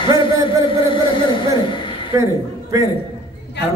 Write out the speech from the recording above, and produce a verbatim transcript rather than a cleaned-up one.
Espere, espere, espere, espere, espere, espere, espere, espere, espere.